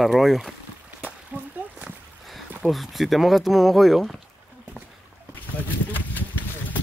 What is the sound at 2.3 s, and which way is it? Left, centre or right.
Speech, centre.